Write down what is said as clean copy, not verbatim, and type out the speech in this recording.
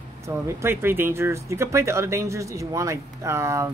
So we play 3 dangers. You can play the other dangers if you want, like.